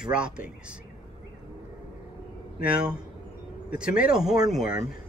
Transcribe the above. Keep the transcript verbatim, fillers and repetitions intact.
Droppings. Now, the tomato hornworm